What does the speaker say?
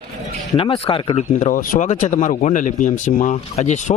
નમસ્કાર ખેડૂત મિત્રો, સ્વાગત છે તમારું ગોંડલ એપીએમસીમાં. આજે 16.